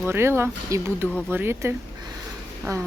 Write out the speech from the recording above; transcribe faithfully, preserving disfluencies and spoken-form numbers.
Говорила і буду говорити.